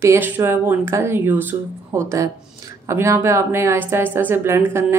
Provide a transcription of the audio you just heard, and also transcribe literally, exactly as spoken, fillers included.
Paste जो है वो इनका यूज़ होता है। अब यहाँ पे आपने आहिस्ता आहिस्ता से ब्लेंड करना है।